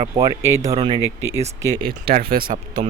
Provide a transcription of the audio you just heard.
পর এই ধরনের একটি ইন্টারফেস তোমরা।